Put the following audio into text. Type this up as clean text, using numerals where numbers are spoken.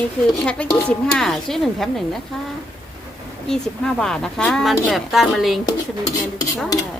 นี่คือแพ็คละ25ซื้อหนึ่งแถมหนึ่งนะคะ25 บาทนะคะ มันแบบต้านมะเร็งทุกชนิดเลยนะจ๊ะ ใช่